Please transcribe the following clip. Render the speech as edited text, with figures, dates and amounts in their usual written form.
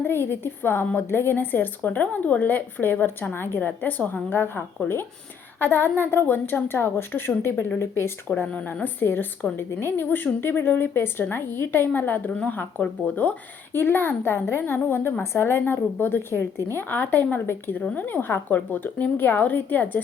ಅಂದರೆ ಈ ರೀತಿ ಮೊದಲಿಗೆನೇ ಸೇರಿಸ್ಕೊಂಡ್ರೆ ಒಂದು ಒಳ್ಳೆ ಫ್ಲೇವರ್ ಚೆನ್ನಾಗಿರತ್ತೆ. ಸೊ ಹಾಗಾಗಿ ಹಾಕ್ಕೊಳ್ಳಿ. ಅದಾದ ನಂತರ 1 ಚಮಚ ಆಗೋಷ್ಟು ಶುಂಠಿ ಬೆಳ್ಳುಳ್ಳಿ ಪೇಸ್ಟ್ ಕೂಡ ನಾನು ಸೇರಿಸ್ಕೊಂಡಿದ್ದೀನಿ. ನೀವು ಶುಂಠಿ ಬೆಳ್ಳುಳ್ಳಿ ಪೇಸ್ಟನ್ನು ಈ ಟೈಮಲ್ಲಾದ್ರೂ ಹಾಕ್ಕೊಳ್ಬೋದು. ಇಲ್ಲ ಅಂತ ಅಂದರೆ ನಾನು ಒಂದು ಮಸಾಲೆನ ರುಬ್ಬೋದಕ್ಕೆ ಹೇಳ್ತೀನಿ, ಆ ಟೈಮಲ್ಲಿ ಬೇಕಿದ್ರೂ ನೀವು ಹಾಕ್ಕೊಳ್ಬೋದು. ನಿಮ್ಗೆ ಯಾವ ರೀತಿ ಅಡ್ಜಸ್ಟ್.